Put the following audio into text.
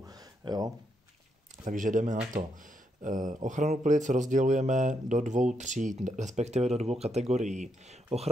Jo? Takže jdeme na to. Ochranu plic rozdělujeme do dvou tříd, respektive do dvou kategorií.